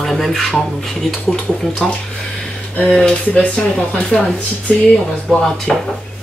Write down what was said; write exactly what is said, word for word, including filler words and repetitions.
Dans la même chambre, donc il est trop trop content. Euh, Sébastien est en train de faire un petit thé, on va se boire un thé.